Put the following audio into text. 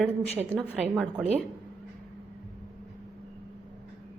2 ನಿಮಿಷ ಇದನ್ನು ಫ್ರೈ ಮಾಡ್ಕೊಳ್ಳಿ.